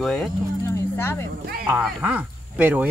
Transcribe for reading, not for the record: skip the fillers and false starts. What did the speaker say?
Esto? No se sabe. Ajá, pero